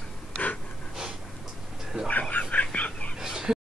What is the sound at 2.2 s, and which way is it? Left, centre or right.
Whispering, left.